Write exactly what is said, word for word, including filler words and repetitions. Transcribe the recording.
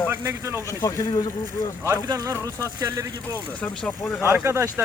Bak ne güzel oldun işte. Şu fakiri gözü kuru kuru. Harbiden lan Rus askerleri gibi oldu. Sen bir şampuanı Arkadaşlar.